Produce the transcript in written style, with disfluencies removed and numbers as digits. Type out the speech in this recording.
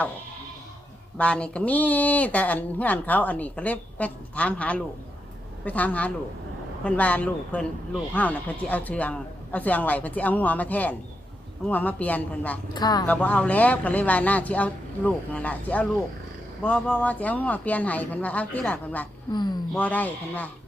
บ้านนี้ก็มีแต่อันเฮือนเขาอันนี้ก็เลยไปถามหาลูก ไปถามหาลูกเพิ่นว่าลูกเพิ่นลูกเฮาน่ะเพิ่นสิเอาเชืองไว้เพิ่นสิเอางัวมาแทนเอางัวมาเปลี่ยนเพิ่นว่า ค่ะ ก็บ่เอาแล้วก็เลยว่าน่าสิเอาลูกนั่นล่ะสิเอาลูกบ่ว่าสิเอางัวเปลี่ยนให้เพิ่นว่าเอาติล่ะเพิ่นว่า อืม บ่ได้เพิ่นว่า